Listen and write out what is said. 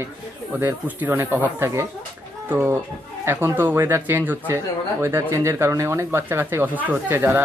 ওদের পুষ্টির অনেক অভাব থাকে। তো এখন তো ওয়েদার চেঞ্জ হচ্ছে, ওয়েদার চেঞ্জের কারণে অনেক বাচ্চা কাচ্চাই অসুস্থ হচ্ছে। যারা